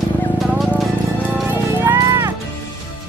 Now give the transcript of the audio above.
Iya.